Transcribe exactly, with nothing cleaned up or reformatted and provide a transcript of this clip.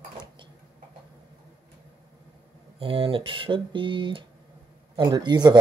And it should be under ease of